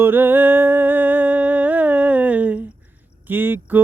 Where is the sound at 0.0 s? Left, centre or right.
Right.